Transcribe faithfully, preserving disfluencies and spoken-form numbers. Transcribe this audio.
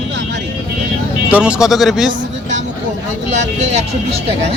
তরমুজ কত করে পিস? দাম কম, এগুলো আজকে একশো বিশ টাকা।